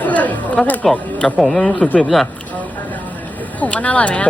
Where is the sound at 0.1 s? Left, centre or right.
Left.